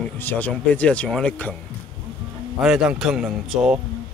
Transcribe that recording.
小熊贝这像按呢囥，按呢当囥两组。